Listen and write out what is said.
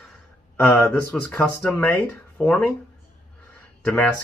This was custom made for me.